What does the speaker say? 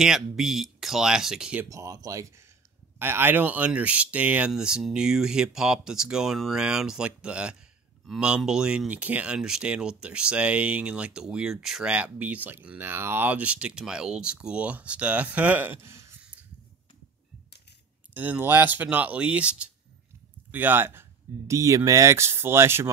Can't beat classic hip-hop. Like, I don't understand this new hip-hop that's going around with, like, the mumbling. You can't understand what they're saying, and, like, the weird trap beats. Like, nah, I'll just stick to my old school stuff. And then last but not least, we got DMX, Flesh of